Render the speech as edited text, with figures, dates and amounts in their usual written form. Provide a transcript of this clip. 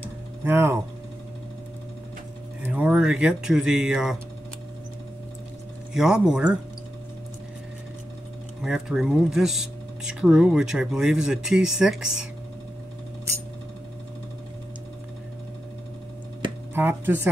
Now, in order to get to the yaw motor, we have to remove this screw, which I believe is a T6. Pop this